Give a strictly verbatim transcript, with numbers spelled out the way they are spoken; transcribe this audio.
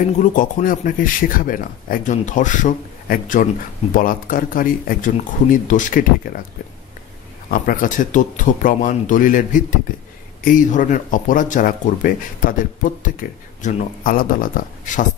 আইনগুলো কখনোই আপনাকে শেখাবে না একজন ধর্ষক, একজন বলাৎকারকারী, একজন খুনির দোষকে ঢেকে রাখবেন। আপনার কাছে তথ্য, প্রমাণ, দলিলের ভিত্তিতে এই ধরনের অপরাধ যারা করবে তাদের প্রত্যেকের জন্য আলাদা আলাদা শাস্তি।